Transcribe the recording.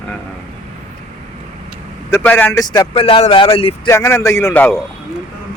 ഇതിപ്പോ രണ്ട് സ്റ്റെപ്പ് അല്ലാതെ വേറെ ലിഫ്റ്റ് അങ്ങനെ എന്തെങ്കിലും ഉണ്ടാവോ? അങ്ങനത്തെ.